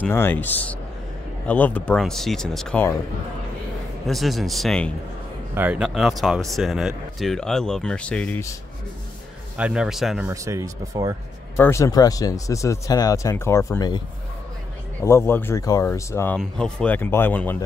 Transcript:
Nice. I love the brown seats in this car. This is insane. All right, enough talk, let's sit in it. Dude, I love Mercedes. I've never sat in a Mercedes before. First impressions, this is a 10 out of 10 car for me. I love luxury cars. Hopefully I can buy one one day.